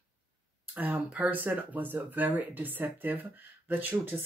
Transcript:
Person was very deceptive. The truth is